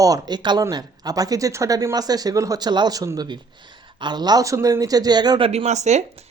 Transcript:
এই কালনের। আর বাকি যে 6টা ডিম আছে সেগুলো হচ্ছে লাল সুন্দরীর। আর লাল সুন্দরীর নিচে যে 11টা ডিম আছে,